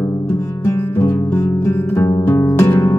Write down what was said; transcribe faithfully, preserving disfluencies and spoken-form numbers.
(no speech)